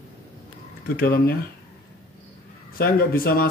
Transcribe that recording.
Itu dalamnya. Saya nggak bisa